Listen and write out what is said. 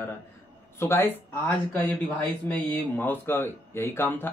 So guys आज का ये डिवाइस में ये माउस का यही काम था।